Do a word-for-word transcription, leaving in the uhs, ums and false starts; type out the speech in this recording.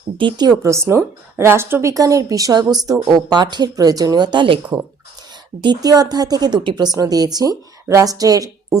দ্বিতীয় প্রশ্ন, রাষ্ট্রবিজ্ঞানের বিষয়বস্তু ও পাঠের প্রয়োজনীয়তা লেখো। দ্বিতীয় অধ্যায় থেকে দুটি প্রশ্ন দিয়েছি, রাষ্ট্রের।